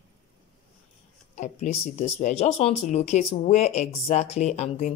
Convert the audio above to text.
I place it this way. I just want to locate where exactly I'm going